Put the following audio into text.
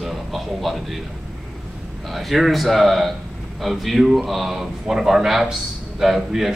A whole lot of data. Here's a view of one of our maps that we